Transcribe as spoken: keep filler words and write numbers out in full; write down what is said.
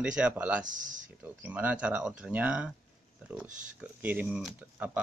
Nanti saya balas gitu. Gimana cara ordernya, terus kirim apa.